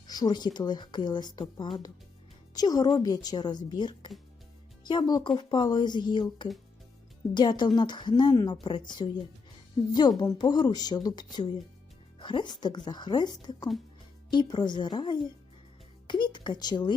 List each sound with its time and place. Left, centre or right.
0.1 s a woman's voice: centre